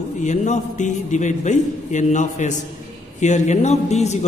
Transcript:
N of D divided by N of S. Here N of D is equal